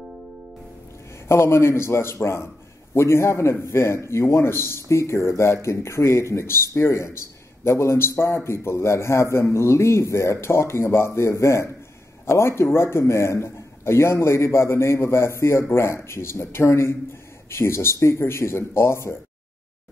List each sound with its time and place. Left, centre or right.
1.3 s a man's voice: left